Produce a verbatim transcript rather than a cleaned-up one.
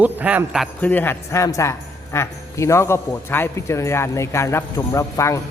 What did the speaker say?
พุธห้ามตัดพฤหัสห้ามสะอ่ะพี่น้องก็โปรดใช้พิจารณาในการรับชมรับฟัง